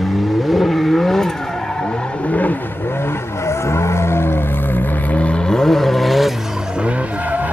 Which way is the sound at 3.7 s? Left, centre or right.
Left.